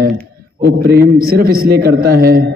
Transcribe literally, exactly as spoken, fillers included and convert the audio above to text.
वो प्रेम सिर्फ इसलिए करता है।